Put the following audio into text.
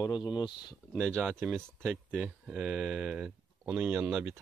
Horozumuz Necati'miz tekti. Onun yanına bir